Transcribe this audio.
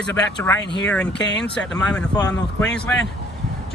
It's about to rain here in Cairns at the moment in far north Queensland.